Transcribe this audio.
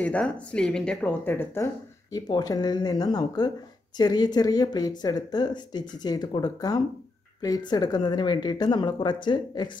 ചെയ്ത സ്ലീവിന്റെ ക്ലോത്ത് എടുത്ത് ഈ പോർഷനിൽ നിന്ന് നമുക്ക് ചെറിയ ചെറിയ പ്ലീറ്റ്സ് എടുത്ത് സ്റ്റിച്ച് ചെയ്ത് കൊടുക്കാം. പ്ലീറ്റ്സ് എടുക്കുന്നതിന് വേണ്ടിയിട്ട് നമ്മൾ കുറച്ച് എക്സ്ട്രാ